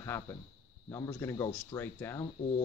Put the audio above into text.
Happen? Number's going to go straight down or